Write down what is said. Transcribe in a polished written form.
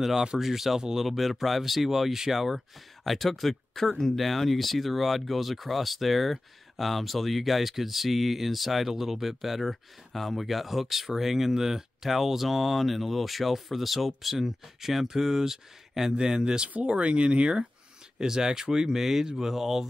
That offers yourself a little bit of privacy while you shower. I took the curtain down. You can see the rod goes across there, so that you guys could see inside a little bit better. We got hooks for hanging the towels on and a little shelf for the soaps and shampoos. And then this flooring in here is actually made with all